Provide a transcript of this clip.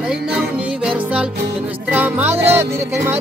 Reina universal de nuestra Madre Virgen María.